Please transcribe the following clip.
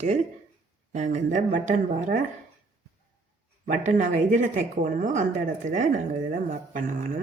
நாங்கள் இந்த பட்டன் நாங்கள் இதில் தைக்கணுமோ அந்த இடத்துல நாங்கள் இதில் மார்க் பண்ண வேணும்.